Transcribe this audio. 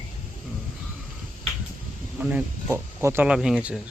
মানে কতলা ভেঙেছে?